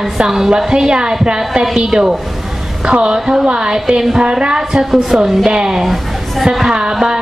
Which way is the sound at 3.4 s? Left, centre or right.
Right.